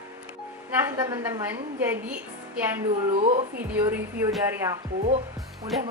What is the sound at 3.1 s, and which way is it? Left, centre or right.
Speech, right.